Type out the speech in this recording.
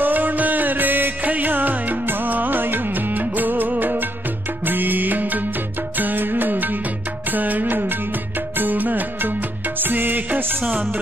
ദ്രോണരേഖയായി മായുമ്പോൾ വീണ്ടും തഴുകി തഴുകി ഉണർത്തും സ്നേഹസാന്ദ്ര.